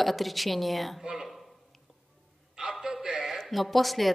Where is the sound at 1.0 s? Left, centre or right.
Centre.